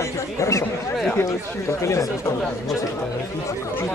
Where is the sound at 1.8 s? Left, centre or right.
Left.